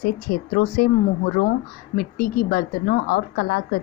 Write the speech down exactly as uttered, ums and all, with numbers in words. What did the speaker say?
क्षेत्रों से मुहरों, मिट्टी की बर्तनों और कलाकृतियों।